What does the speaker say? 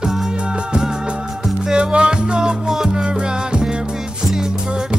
There were no one around here, it seemed.